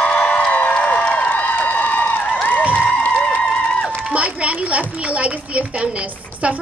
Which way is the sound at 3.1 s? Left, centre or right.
Left.